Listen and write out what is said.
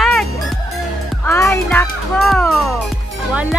Ay, nako! Wala.